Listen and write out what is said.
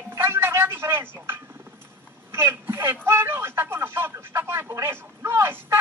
Que hay una gran diferencia. Que el pueblo está con nosotros, está con el Congreso, no está.